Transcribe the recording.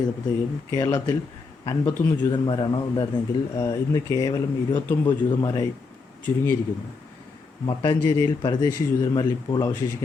ചെയ്തപ്പോഴത്തേക്കും കേരളത്തിൽ 51 ജൂതന്മാരാണ് ഉണ്ടായിരുന്നെങ്കിൽ ഇന്ന് കേവലം 29 ജൂതന്മാരായി ചുരുങ്ങിയിരിക്കുന്നു. മട്ടാഞ്ചേരിയിൽ പരദേശി ജൂതന്മാരിൽ ഇപ്പോൾ അവശേഷിക്കുന്ന.